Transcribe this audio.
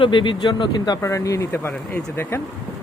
বেবির জন্য কিন্তু আপনারা নিয়ে নিতে পারেন। এই যে দেখেন।